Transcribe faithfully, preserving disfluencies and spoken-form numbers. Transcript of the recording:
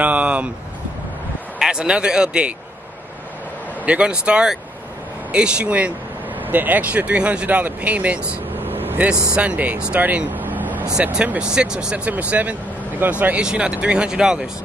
Um, as another update, they're gonna start issuing the extra three hundred dollar payments this Sunday, starting September sixth or September seventh. They're gonna start issuing out the three hundred dollars.